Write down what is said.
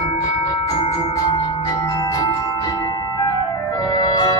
(no speech)